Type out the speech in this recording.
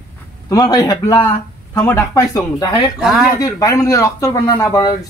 তোমার ভাই হেবলা, থামো, ডাক পাইছং। ডাইরেক্ট কল দিয়ে বাড়ির মধ্যে রক্তর বন্যা না বানাই।